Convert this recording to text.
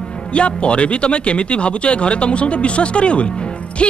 ୟା ପରେ ବି ତମେ କେମିତି ଭାବୁଛ ଏ ଘରେ ତମକୁ ସମସ୍ତେ ବିଶ୍ୱାସ କରିବେ ବୋଲି?